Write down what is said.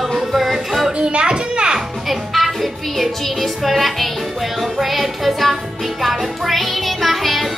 Overcoat. Imagine that. And I could be a genius, but I ain't well read, 'cause I ain't got a brain in my head.